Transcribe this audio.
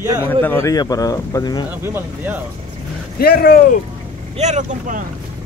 Vamos a estar en la orilla para Simón. Nos fuimos al ¡Fierro! ¡Fierro, compa!